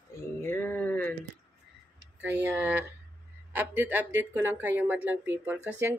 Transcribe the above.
Ayan. Kaya, update-update ko lang kayo, madlang people. Kasi ang